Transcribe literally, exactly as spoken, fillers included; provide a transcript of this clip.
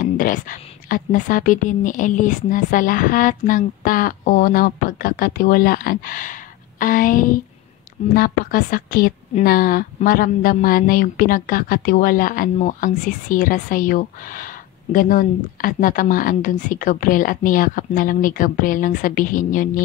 Andres. At nasabi din ni Elise na sa lahat ng tao na mapagkakatiwalaan ay napakasakit na maramdaman na yung pinagkakatiwalaan mo ang sisira sa'yo. Ganun. At natamaan dun si Gabriel at niyakap na lang ni Gabriel nang sabihin yun ni